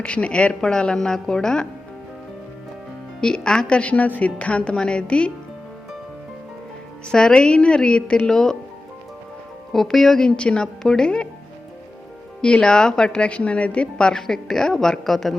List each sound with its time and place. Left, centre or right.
0.0 s a woman's voice: left
3.2 s a woman's voice: centre
7.1 s a woman's voice: centre
9.7 s speech: centre
10.2 s a woman's voice: left
12.4 s a woman's voice: left
14.1 s a woman's voice: centre